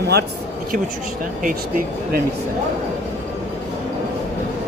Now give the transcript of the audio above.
Hearts 2.5 işte. HD Remix'i.